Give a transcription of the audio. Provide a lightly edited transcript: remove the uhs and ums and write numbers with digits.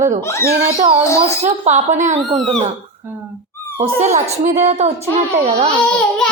నేనైతే ఆల్మోస్ట్ పాపనే అనుకుంటున్నా. వస్తే లక్ష్మీదేవత వచ్చినట్టే కదా.